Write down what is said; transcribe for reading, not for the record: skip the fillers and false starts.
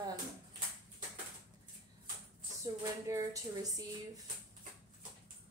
Surrender to receive.